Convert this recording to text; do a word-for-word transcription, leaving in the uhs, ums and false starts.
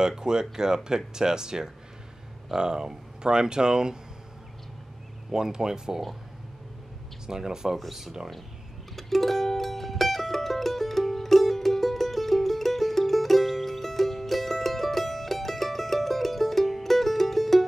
A quick uh, pick test here. Um, Primetone, one point four. It's not gonna focus, so don't even.